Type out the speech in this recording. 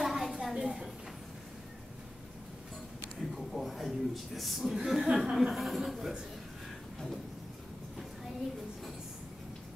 入ったんだよ。ここは入り口です。入り口。入り口です。